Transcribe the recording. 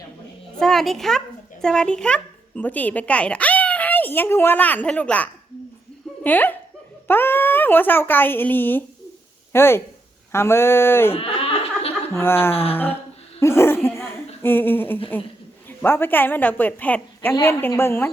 สวัสดีครับ สวัสดีครับ บ่จีไปไก่ดอก อ้าย อิหยังคือหัวล้านแท้ลูกหล่ะ เฮ้ย ป้า หัวเสาไก่อีหลี เฮ้ย หามเอ้ย ว้า บ่เอาไปไกลมันดอก เปิดแพดกลางเว็นจั่งเบิ่งมัน